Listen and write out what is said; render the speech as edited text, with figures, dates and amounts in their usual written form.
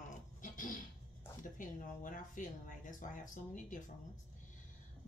Depending on what I'm feeling like. That's why I have so many different ones.